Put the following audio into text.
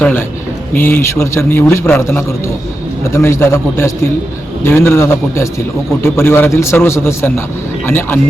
आहे. मी ईश्वरचरणी एवढीच प्रार्थना करतो, प्रथमेश दादा कोठे असतील, देवेंद्र दादा कोठे असतील व कोठे परिवारातील सर्व सदस्यांना आणि अन्य.